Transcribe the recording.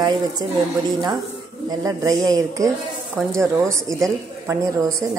காய வச்சு புதினா நல்லா ட்ரை ஆகிருக்கு. கொஞ்சம் ரோஸ் இதழ், பன்னீர் ரோஸு.